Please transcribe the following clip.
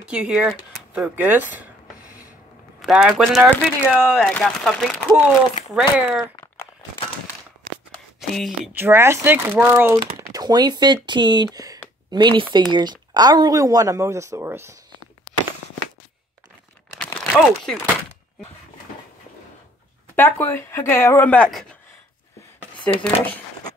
Q here, Focus. Back with another video. I got something cool, rare. The Jurassic World 2015 minifigures. I really want a Mosasaurus. Oh, shoot. Back with, okay, I run back. Scissors.